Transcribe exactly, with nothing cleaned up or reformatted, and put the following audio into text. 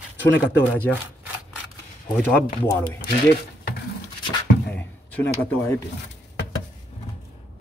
賰的共倒来遮，予伊怎抹落，听者？嘿，賰的共倒来彼边。